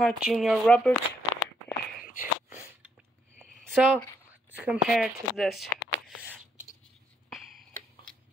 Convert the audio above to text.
Jr. Robert. So let's compare it to this.